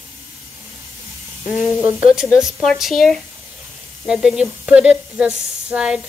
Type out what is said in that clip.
We'll go to this part here, and then you put it the side.